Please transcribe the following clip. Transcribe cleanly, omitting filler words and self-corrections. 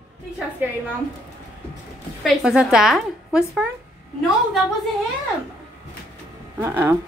He's trying to scare you, Mom. Was that Dad whispering? No, that wasn't him. Uh-oh.